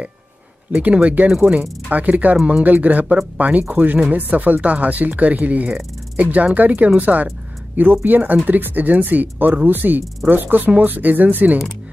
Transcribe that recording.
लेकिन वैज्ञानिकों ने आखिरकार मंगल ग्रह पर पानी खोजने में सफलता हासिल कर ही ली है। एक जानकारी के अनुसार यूरोपियन अंतरिक्ष एजेंसी और रूसी रोस्कोस्मोस एजेंसी ने